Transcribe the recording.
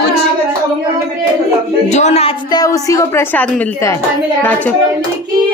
जो नाचता है उसी को प्रसाद मिलता है। नाचो।